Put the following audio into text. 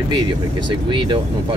Il video, perché se guido non faccio.